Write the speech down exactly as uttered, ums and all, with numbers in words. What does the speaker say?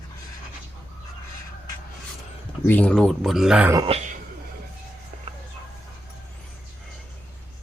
วิ่งลูดบนล่าง